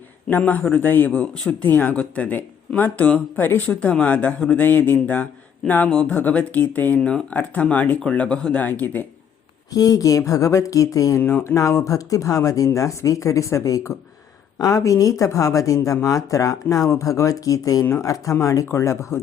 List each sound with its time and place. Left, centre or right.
0.3 s speech: left
1.1 s speech: centre
4.6 s speech: left
9.7 s speech: left
11.3 s speech: left
11.5 s speech: left